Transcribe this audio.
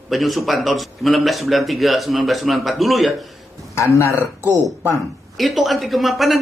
Penyusupan tahun 1993, 1994 dulu ya. Anarko punk. Itu anti kemapanan.